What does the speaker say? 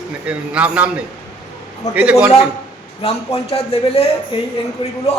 নাম নেই। এই আমার তো যে বললাম, গ্রাম পঞ্চায়েত লেভেলে এই এনকোয়ারিগুলো।